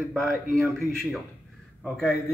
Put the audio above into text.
By EMPShield. Okay,